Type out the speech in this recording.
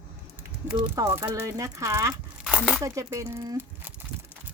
ดูต่อกันเลยนะคะ อันนี้ก็จะเป็น